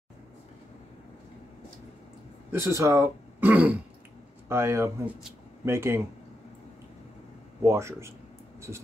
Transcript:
This is how I am making washers. This is